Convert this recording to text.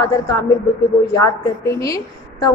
Father कामिल Bulcke को याद करते हैं।